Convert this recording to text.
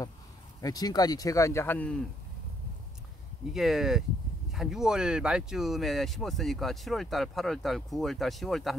지금까지 제가 이제 이게 한 6월 말쯤에 심었으니까 7월달, 8월달, 9월달, 10월달.